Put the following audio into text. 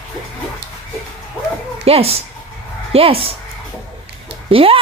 Yes. Yes. Yes!